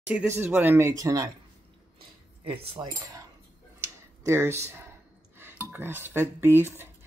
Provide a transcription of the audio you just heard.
See, this is what I made tonight. It's like there's grass-fed beef.